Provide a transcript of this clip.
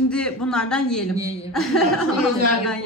Şimdi bunlardan yiyelim. Yiyelim. Bunlardan.